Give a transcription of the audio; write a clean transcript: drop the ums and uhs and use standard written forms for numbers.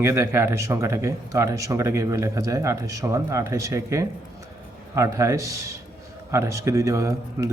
দেখে 28 সংখ্যাটাকে, তো 28 সংখ্যাটাকে এভাবে লেখা যায়, 28 সমান 28 একে 28, 28কে 2 দিয়ে।